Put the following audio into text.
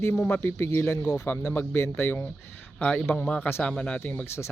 Hindi mo mapipigilan, GoFam, na magbenta yung ibang mga kasama nating magsasaka.